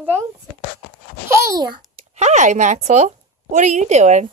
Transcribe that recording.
Hey. Hi, Maxwell. What are you doing?